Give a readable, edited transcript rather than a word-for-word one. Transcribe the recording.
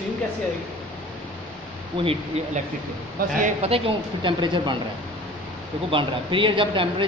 Steam कैसे आएगी? वो हीट, ये इलेक्ट्रिक है बस। ये पता है क्यों? फिर टेम्परेचर बढ़ रहा है, देखो बन रहा है। फिर ये जब टेम्परेचर।